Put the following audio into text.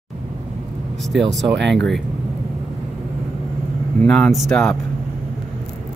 Still so angry. Non-stop.